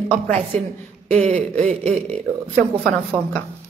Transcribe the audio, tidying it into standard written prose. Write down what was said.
Uprising fenkoo fanaŋ form kaŋ.